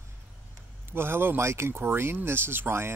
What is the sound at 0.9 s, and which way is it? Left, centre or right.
Speech, right.